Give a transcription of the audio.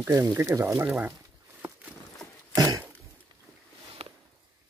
Ok, mình cắt cái sọ nó các bạn.